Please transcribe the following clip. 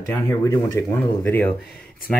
Down here, we do want to take one little video. It's nice.